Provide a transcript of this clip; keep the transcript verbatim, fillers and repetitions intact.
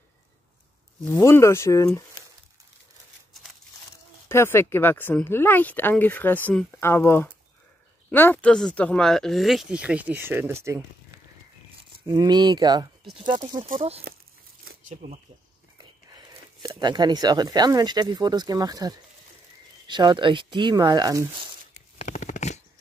Wunderschön. Perfekt gewachsen. Leicht angefressen, aber na, das ist doch mal richtig, richtig schön, das Ding. Mega. Bist du fertig mit Fotos? Ich habe gemacht, ja. So, dann kann ich sie auch entfernen, wenn Steffi Fotos gemacht hat. Schaut euch die mal an.